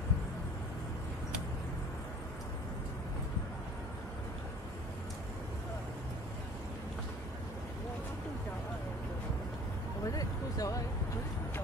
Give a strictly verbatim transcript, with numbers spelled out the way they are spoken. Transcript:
Was it two小二？